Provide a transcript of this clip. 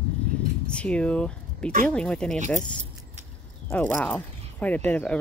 to be dealing with any of this. Oh wow, quite a bit of